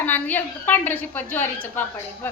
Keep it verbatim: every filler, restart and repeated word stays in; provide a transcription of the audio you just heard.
आणि एक पांढरं शिपत ज्वारीचं पापड आहे बघ.